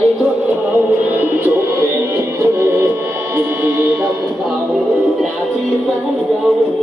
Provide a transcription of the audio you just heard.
ทนเอาจบแบบที่เธอยินดีนำเขาหน้าที่แฟนเก่า